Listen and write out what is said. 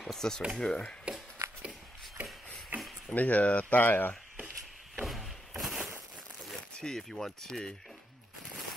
What's this right here? នេះតែ You have tea if you want tea.